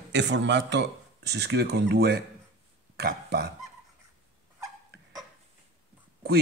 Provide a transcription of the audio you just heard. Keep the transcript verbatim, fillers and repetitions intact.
È formato, si scrive con due K. Qui.